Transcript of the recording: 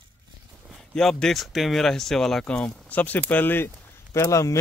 ये आप देख सकते हैं मेरा हिस्से वाला काम। सबसे पहला।